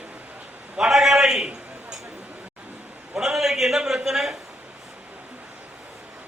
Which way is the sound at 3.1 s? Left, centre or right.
Centre.